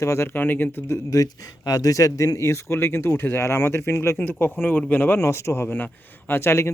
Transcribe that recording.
বাজার কারণে কিন্তু 2-4 দিন ইউজ করলে কিন্তু উঠে যায়। আর আমাদের প্রিন্টগুলো কিন্তু কখনোই উঠবে না বা নষ্ট হবে না। আর চাইলে কিন্তু।